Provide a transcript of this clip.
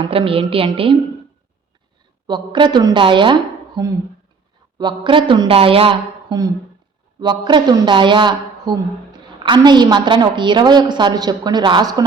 మంత్రం ఏంటి అంటే వక్రతుండాయ హుం, వక్రతుండాయ హుం, వక్రతుండాయ హుం అన్న ఈ మంత్రాన్ని ఒక 21 సార్లు చెప్పుకొని రాసుకున్న.